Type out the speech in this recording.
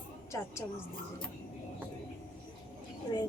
4 চামচ দিয়ে দিলাম। এবার।